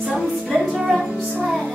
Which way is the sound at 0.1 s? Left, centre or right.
Centre.